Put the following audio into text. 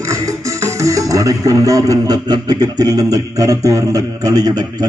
വടക്കുംനാഥന്റെ തട്ടകത്തിൽ നിന്ന് കടത്തുയർന്ന കളിയുടെ.